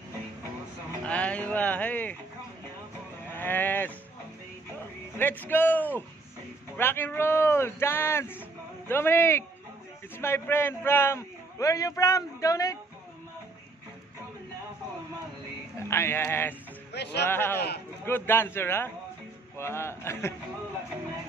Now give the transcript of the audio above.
Ay, hey. Yes. Let's go! Rock and roll, dance! Dominic! It's my friend from... Where are you from, Dominic? Ah, yes. Wow. Good dancer, huh? Wow.